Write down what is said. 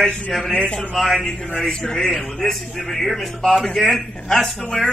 You have an answer to mine, you can raise your hand. With this exhibit here, Mr. Bob again has to wear.